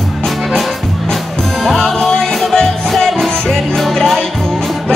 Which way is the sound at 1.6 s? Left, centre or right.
Centre.